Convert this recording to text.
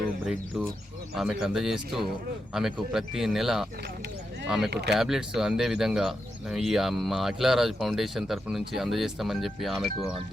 Bread ఆమెకు అందజేస్తూ ఆమెకు ప్రతి నెల ఆమెకు ట్యాబ్లెట్స్ అందే విధంగా ఈ మా అఖిలారాజ్ ఫౌండేషన్ తరపు నుంచి అందజేస్తామని చెప్పి ఆమెకు.